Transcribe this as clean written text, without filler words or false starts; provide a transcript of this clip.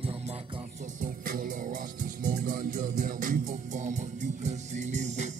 My console so full of roster, smoke ganja, then reefer farmer. You can see me with.